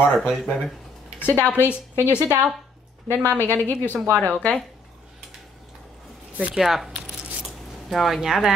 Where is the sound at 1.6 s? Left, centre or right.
Left.